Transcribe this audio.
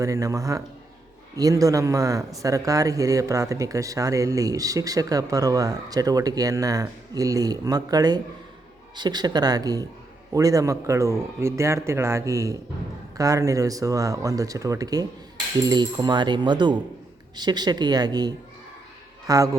ನಮಃ. ಇಂದು ನಮ್ಮ ಸರ್ಕಾರಿ ಹಿರಿಯ ಪ್ರಾಥಮಿಕ ಶಾಲೆಯಲ್ಲಿ ಶಿಕ್ಷಕ ಪರ್ವ ಚಟುವಟಿಕೆಯನ್ನು ಇಲ್ಲಿ ಮಕ್ಕಳೇ ಶಿಕ್ಷಕರಾಗಿ, ಉಳಿದ ಮಕ್ಕಳು ವಿದ್ಯಾರ್ಥಿಗಳಾಗಿ ಕಾರ್ಯನಿರ್ವಹಿಸುವ ಒಂದು ಚಟುವಟಿಕೆ. ಇಲ್ಲಿ ಕುಮಾರಿ ಮಧು ಶಿಕ್ಷಕಿಯಾಗಿ ಹಾಗೂ.